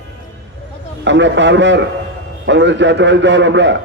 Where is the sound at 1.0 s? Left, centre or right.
Right.